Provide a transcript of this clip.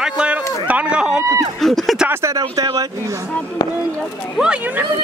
Right, later. Time to go home. Toss that out that way. Well, you never.